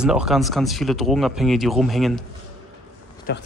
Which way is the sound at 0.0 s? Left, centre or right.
Centre.